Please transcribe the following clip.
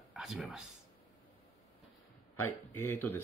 始めます。はい、で